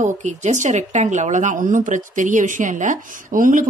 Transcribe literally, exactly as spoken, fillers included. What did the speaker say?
Okay, just rectangle, அவ்வளோதான், ஒன்றும் பெரிய விஷயம் இல்லை உங்களுக்கு.